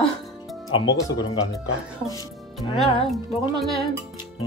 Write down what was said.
안 먹어서 그런 거 아닐까? 아니야, 먹을만해.